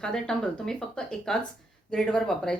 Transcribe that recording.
एखादे टंबल तुम्ही फक्त एकाच ग्रीडवर वापरायचे.